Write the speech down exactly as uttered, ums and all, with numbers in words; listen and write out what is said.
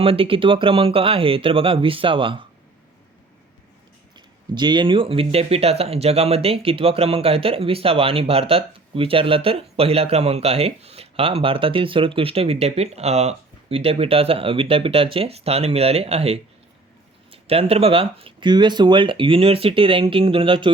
मध्ये कितवा क्रमांक आहे? तर बघा, विसावा. जे एन यू विद्यापीठाचा जगामध्ये कितवा क्रमांक आहे? तर विसावा. आणि भारतात विचारला तर पहिला क्रमांक आहे. हा भारतातील सर्वोत्कृष्ट विद्यापीठ विद्यापीठाचा विद्यापीठाचे स्थान मिळाले आहे. त्यानंतर बघा, Q S World University Ranking दोन हजार चोवीस.